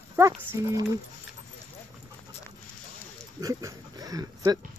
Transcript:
Roxy. Sit.